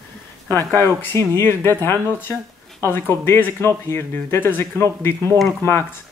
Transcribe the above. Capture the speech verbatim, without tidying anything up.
En dan kan je ook zien hier dit hendeltje, als ik op deze knop hier duw. Dit is de knop die het mogelijk maakt.